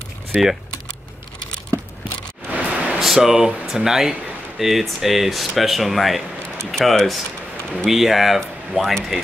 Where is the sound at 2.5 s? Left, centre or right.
Right.